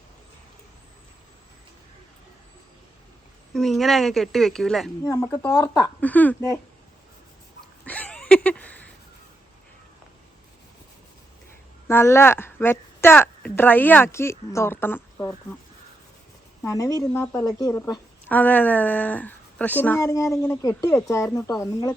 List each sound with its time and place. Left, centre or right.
3.5 s a woman's voice: centre
5.0 s a woman's voice: centre
7.9 s a sound: centre
11.9 s a woman's voice: centre
16.6 s a woman's voice: centre